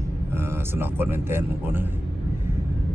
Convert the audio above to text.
សំណោះគាត់មែនតើបងប្អូនអើយ។